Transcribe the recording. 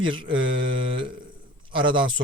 Bir aradan sonra.